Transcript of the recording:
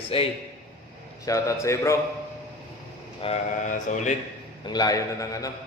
USA. Shoutout sa iyo, bro. Solid. Ang layo na ng ano.